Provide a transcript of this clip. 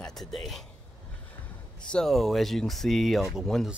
Not today. So as you can see, all the windows